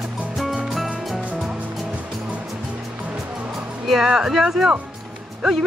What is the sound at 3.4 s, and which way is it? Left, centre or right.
Music, right.